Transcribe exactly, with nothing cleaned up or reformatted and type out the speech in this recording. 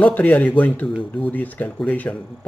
Not really going to do this calculation.